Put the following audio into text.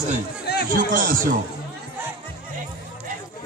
Gil Clécio.